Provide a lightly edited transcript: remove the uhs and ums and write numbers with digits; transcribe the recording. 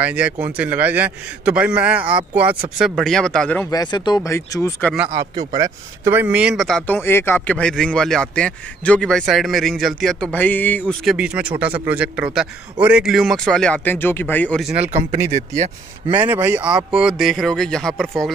जाए, कौन से लगाए जाए। तो भाई मैं आपको आज सबसे बढ़िया बता दे रहा हूँ। वैसे तो भाई चूज़ करना आपके ऊपर है। तो भाई मेन बताता हूँ, एक आपके भाई रिंग वाले आते हैं जो कि भाई साइड में रिंग जलती है, तो भाई उसके बीच में छोटा सा प्रोजेक्टर होता है। और एक ल्यूमक्स वाले आते हैं जो कि भाई ओरिजिनल कंपनी देती है। मैंने भाई आप देख रहे होगे यहाँ पर फॉग।